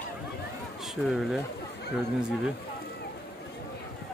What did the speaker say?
Şöyle gördüğünüz gibi.